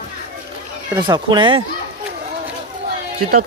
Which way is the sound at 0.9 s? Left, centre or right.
Centre.